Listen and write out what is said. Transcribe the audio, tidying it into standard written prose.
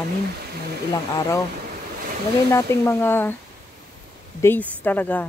Ng ilang araw. Lagay nating mga days talaga.